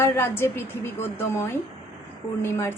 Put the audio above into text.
রাজ্যে পৃথিবী গদ্যময়, পূর্ণিমার।